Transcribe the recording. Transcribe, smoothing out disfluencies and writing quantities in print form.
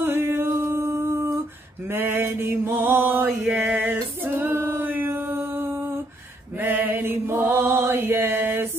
You. Many more years to you. Many more years.